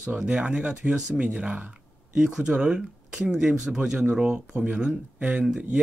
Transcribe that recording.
내 아내가 되었음이니라. 이 구절을 킹 제임스 버전으로 보면은 and.